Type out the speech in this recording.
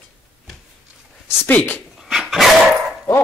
Speak.